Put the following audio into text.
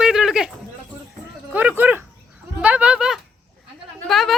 ಇದ್ರೊಳಗೆ. ಕೂರು ಕೂರು, ಬಾ ಬಾ ಬಾ ಬಾ ಬಾ.